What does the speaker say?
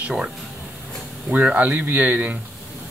Short. We're alleviating.